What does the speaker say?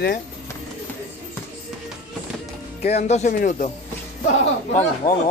Quedan 12 minutos. Vamos, vamos.